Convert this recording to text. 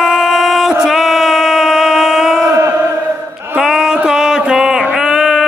戦え。